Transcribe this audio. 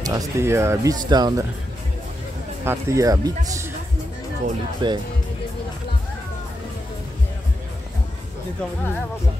That's the beach down there. Pattaya Beach, Koh Lipe.